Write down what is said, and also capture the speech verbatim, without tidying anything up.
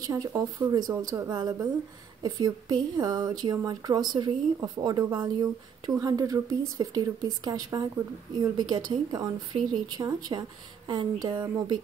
Recharge offer is also available. If you pay uh, JioMart grocery of order value two hundred rupees, fifty rupees cashback would you'll be getting on free recharge, uh, and uh, Mobi.